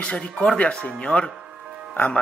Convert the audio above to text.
Misericordia, Señor.